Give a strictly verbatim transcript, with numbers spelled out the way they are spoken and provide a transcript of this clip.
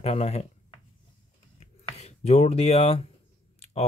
हटाना है, जोड़ दिया।